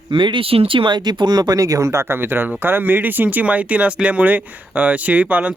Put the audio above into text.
मेडिसिनची माहिती पूर्णपणे घेऊन टाका मित्रांनो, कारण मेडिसिनची माहिती नसल्यामुळे शेळीपालन.